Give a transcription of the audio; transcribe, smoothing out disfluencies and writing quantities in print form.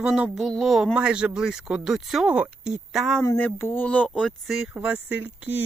Воно було майже близько до цього, і там не було оцих васильків.